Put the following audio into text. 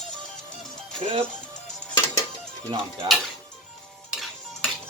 ครับ พี่น้องจ๋า